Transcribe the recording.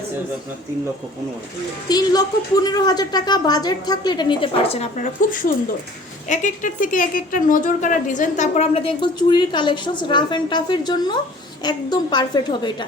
আপনার 3,15,000। 3,15,000 টাকা বাজেট থাকলে এটা নিতে পারছেন আপনারা। খুব সুন্দর, এক একটার থেকে এক একটা নজর কাড়া ডিজাইন। তারপর আমরা দেখবো চুড়ির collection, rough and টাফের জন্য একদম পারফেক্ট হবে এটা।